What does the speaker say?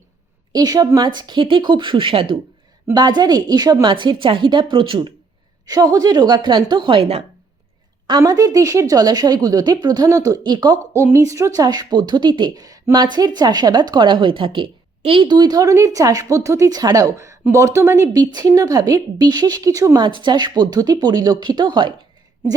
এসব মাছ খেতে খুব সুস্বাদু। বাজারে এসব মাছের চাহিদা প্রচুর। সহজে রোগাক্রান্ত হয় না। আমাদের দেশের জলাশয়গুলোতে প্রধানত একক ও মিশ্র চাষ পদ্ধতিতে মাছের চাষাবাদ করা হয়ে থাকে। এই দুই ধরনের চাষ পদ্ধতি ছাড়াও বর্তমানে বিচ্ছিন্নভাবে বিশেষ কিছু মাছ চাষ পদ্ধতি পরিলক্ষিত হয়।